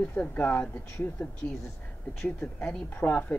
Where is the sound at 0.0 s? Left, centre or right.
Left.